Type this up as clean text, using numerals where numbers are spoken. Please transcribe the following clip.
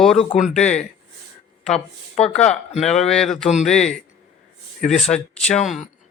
కోరుకుంటే తప్పక నెరవేరుతుంది. ఇది సత్యం.